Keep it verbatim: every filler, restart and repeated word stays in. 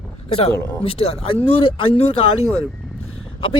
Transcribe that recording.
കേട്ടോ. Missed call അഞ്ഞൂറ് അഞ്ഞൂറ് കാളിങ് വരും. അപ്പോൾ.